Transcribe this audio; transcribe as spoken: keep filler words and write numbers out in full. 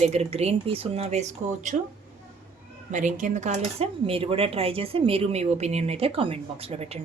దగ్గర green peas ఉన్నా వేసుకోవచ్చు. మరి ఇంకెందుకు ఆలస్యం, మీరు కూడా ట్రై చేసి మీరు మీ ఒపీనియన్ అయితే కామెంట్ బాక్స్లో పెట్టండి.